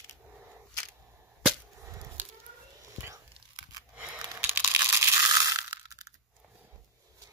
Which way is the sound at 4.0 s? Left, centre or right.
Right.